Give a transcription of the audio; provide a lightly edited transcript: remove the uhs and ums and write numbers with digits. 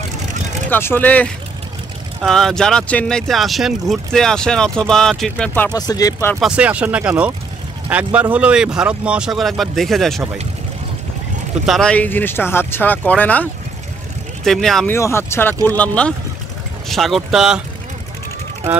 আসলে যারা চেন্নাইতে আসেন, ঘুরতে আসেন অথবা ট্রিটমেন্ট পারপাসে, যে পারপাসে আসেন না কেন, একবার হলেও এই ভারত মহাসাগর একবার দেখে যায় সবাই। তো তারা এই জিনিসটা হাতছাড়া করে না, তেমনি আমিও হাতছাড়া করলাম না। সাগরটা।